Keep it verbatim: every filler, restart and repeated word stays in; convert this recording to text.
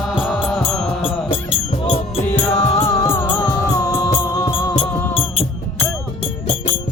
ও প্রিয়া।